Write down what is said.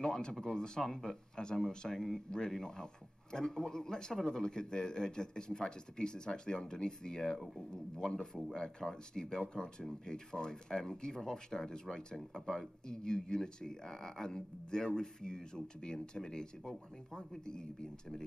Not untypical of The Sun, but as Emma was saying, really not helpful. Well, let's have another look at the, in fact, it's the piece that's actually underneath the wonderful Steve Bell cartoon, page 5. Guy Verhofstadt is writing about EU unity and their refusal to be intimidated. Well, I mean, why would the EU be intimidated?